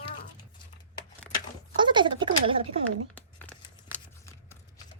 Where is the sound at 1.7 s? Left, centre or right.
Centre.